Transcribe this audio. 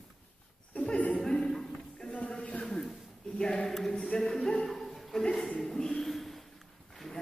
«Ступай за мной», — сказал зайчонок, — «и я отведу тебя туда, куда тебе нужно». Когда